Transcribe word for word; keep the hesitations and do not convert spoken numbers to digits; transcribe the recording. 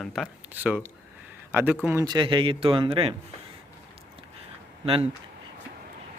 ಅಂತ. ಸೊ ಅದಕ್ಕೂ ಮುಂಚೆ ಹೇಗಿತ್ತು ಅಂದರೆ, ನಾನು.